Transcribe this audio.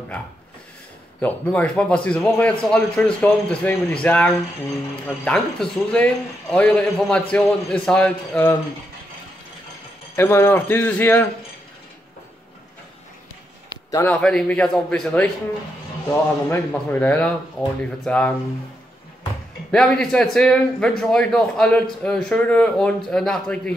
Ja. So, bin mal gespannt, was diese Woche jetzt noch alles Schönes kommt. Deswegen würde ich sagen, danke fürs Zusehen. Eure Information ist halt immer noch dieses hier. Danach werde ich mich jetzt auch ein bisschen richten. So, einen Moment, ich mach's mal wieder heller. Und ich würde sagen, mehr habe ich nicht zu erzählen. Wünsche euch noch alles Schöne und nachträglich.